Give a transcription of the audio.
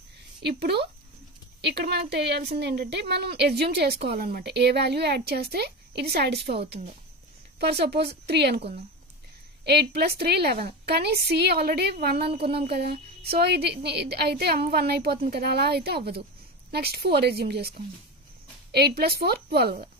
ఇప్పుడు ఇక్కడ మనకు తెలియాల్సింది ఏంటంటే మనం ఎజ్యూమ్ చేసుకోవాలన్నమాట, ఏ వాల్యూ యాడ్ చేస్తే ఇది సాటిస్ఫై అవుతుందో. ఫర్ సపోజ్ 3 అనుకుందాం, 8 + 3 11, కానీ సి ఆల్రెడీ 1 అనుకున్నాం కదా, సో ఇది అయితే ఎం 1 అయిపోతుంది కదా, అలా అయితే అవ్వదు. నెక్స్ట్ 4 ఎజ్యూమ్ చేసుకోండి, 8 + 4 12.